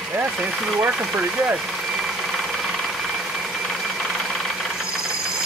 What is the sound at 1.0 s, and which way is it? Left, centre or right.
Speech, centre.